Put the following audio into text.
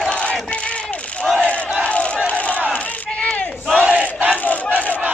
Solid tangguh terdepan.